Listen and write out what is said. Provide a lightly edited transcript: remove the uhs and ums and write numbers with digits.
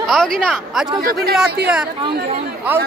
आओगी ना? आजकल तो दुनिया आती है। आओ।